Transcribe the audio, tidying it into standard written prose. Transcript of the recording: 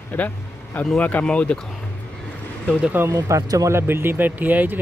ଏଇଟା। ଆଉ ନୂଆ କାମ ହଉ ଦେଖ, ସବୁ ଦେଖ, ମୁଁ 5 ମହଲା ବିଲ୍ଡିଂ ପାଇଁ ଠିଆ ହେଇଛି।